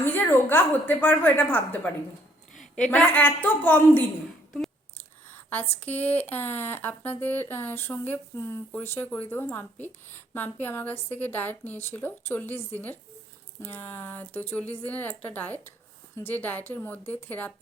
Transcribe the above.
আমি যে রোগা হতে পারবো এটা ভাবতে পারিনি, এটা মানে এত কম দিনে। আজকে আপনাদের সঙ্গে পরিচয় করে দেবো মাম্পি। মাম্পি আমার কাছ থেকে ডায়েট নিয়েছিল 40 দিনের। তো 40 দিনের একটা ডায়েট, যে ডায়েটের মধ্যে থেরাপি।